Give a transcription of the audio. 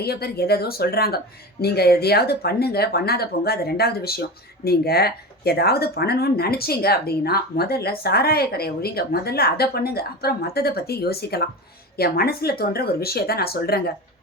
பேர் எதேதோ சொல்கிறாங்க. நீங்கள் எதையாவது பண்ணுங்க, பண்ணாத போங்க, அது ரெண்டாவது விஷயம். நீங்கள் ஏதாவது பண்ணணும்னு நினச்சிங்க அப்படின்னா முதல்ல சாராய கடையை ஒழிங்க, முதல்ல அதை பண்ணுங்க, அப்புறம் மற்றதை பற்றி யோசிக்கலாம். என் மனசில் தோன்ற ஒரு விஷயத்த நான் சொல்கிறேங்க.